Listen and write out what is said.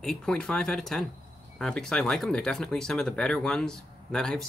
8.5 out of 10. Because I like them. They're definitely some of the better ones that I've